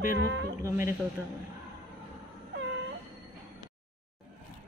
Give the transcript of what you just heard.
বের হোক, ওগুলো মেরে ফেলতে হবে।